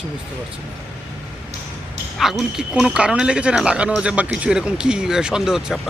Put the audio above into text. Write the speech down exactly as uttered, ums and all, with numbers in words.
কিছু বুঝতে পারছি না। আগুন কি কোনো কারণে লেগেছে না লাগানো হয়েছে বা কিছু এরকম কি আহ, সন্দেহ হচ্ছে আপনার?